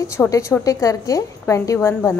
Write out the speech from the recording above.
छोटे छोटे करके 21 बना।